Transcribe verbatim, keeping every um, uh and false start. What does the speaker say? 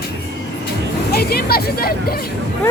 Ece'nin başı döndü.